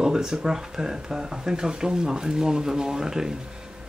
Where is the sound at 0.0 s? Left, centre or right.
Centre.